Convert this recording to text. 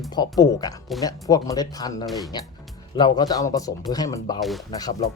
เพาะปลูกอ่ะพวกเนี้ยพวกเมล็ดพันธุ์อะไรอย่างเงี้ย เราก็จะเอามาผสมเพื่อให้มันเบานะครับแล้ว